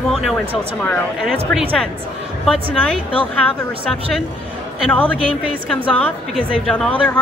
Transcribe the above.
Won't know until tomorrow, and it's pretty tense. But tonight they'll have a reception, and all the game face comes off because they've done all their hard